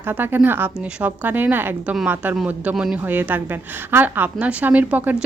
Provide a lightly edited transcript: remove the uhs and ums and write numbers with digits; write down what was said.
থাকে না, আপনি সবখানেই না একদম মাথার মধ্যমণি হয়ে থাকবেন। আর আপনার স্বামীর পকেট।